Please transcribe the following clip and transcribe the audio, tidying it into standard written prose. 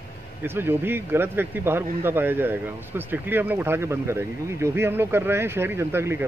इसमें जो भी गलत व्यक्ति बाहर घूमता पाया जाएगा उसको स्ट्रिक्टली हम लोग उठा के बंद करेंगे, क्योंकि जो भी हम लोग कर रहे हैं शहरी जनता के लिए कर।